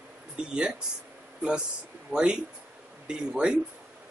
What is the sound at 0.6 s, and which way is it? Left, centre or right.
Speech, centre.